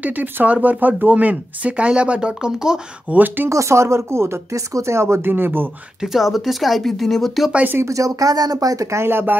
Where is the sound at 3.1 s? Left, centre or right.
Right.